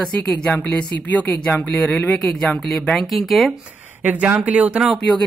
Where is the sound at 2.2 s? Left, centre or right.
Centre.